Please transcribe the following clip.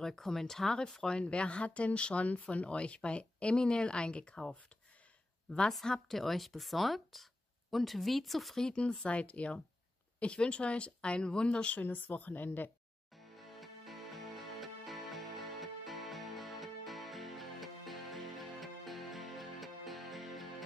Kommentare freuen. Wer hat denn schon von euch bei Eminel eingekauft? Was habt ihr euch besorgt? Und wie zufrieden seid ihr? Ich wünsche euch ein wunderschönes Wochenende.